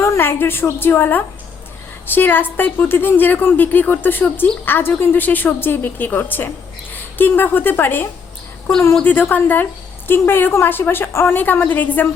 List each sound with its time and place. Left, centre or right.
0.2 s a woman's voice: left
9.0 s a woman's voice: left
11.3 s a woman's voice: left